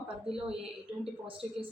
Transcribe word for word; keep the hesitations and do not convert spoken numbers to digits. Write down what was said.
పరిధిలో ఏ ఎటువంటి positive case.